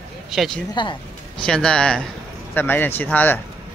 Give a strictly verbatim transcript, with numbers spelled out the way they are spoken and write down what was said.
小青菜。现在再买点其他的。